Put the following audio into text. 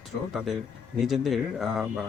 তাদের নিজেদের।